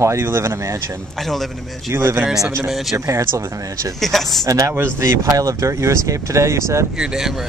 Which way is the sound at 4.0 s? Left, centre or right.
Centre.